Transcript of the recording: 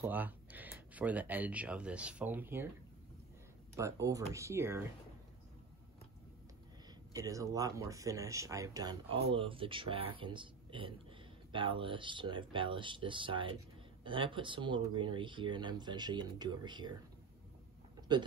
Cloth for the edge of this foam here. But over here, it is a lot more finished. I have done all of the track and ballast, and I've ballasted this side. And then I put some little greenery here, and I'm eventually going to do over here. But